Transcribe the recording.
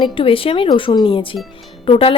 একটু বেশি আমি রসুন নিয়েছি। টোটাল।